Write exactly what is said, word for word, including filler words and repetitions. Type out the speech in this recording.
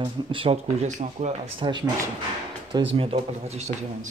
W środku już jestem akurat, ale stare śmieci. To jest Miodowa dwadzieścia dziewięć.